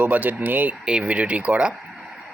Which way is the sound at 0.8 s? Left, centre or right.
Centre.